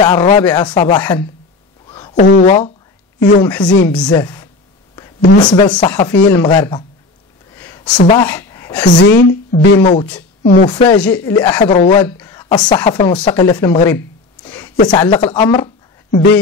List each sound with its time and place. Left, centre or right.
0.0 s speech: centre
1.9 s a sound: centre
2.2 s speech: left
7.5 s a sound: centre
8.9 s a woman's voice: left
9.8 s speech: centre
12.1 s speech: centre
14.4 s a sound: centre
14.9 s speech: centre